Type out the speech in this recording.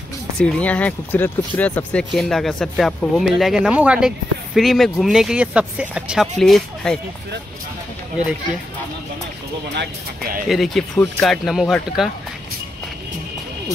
सीढ़ियाँ हैं खूबसूरत खूबसूरत, सबसे केंद्र आकर्षण पे आपको वो मिल जाएगा। नमो घाट एक फ्री में घूमने के लिए सबसे अच्छा प्लेस है। ये देखिए फूड कार्ट नमो घाट का।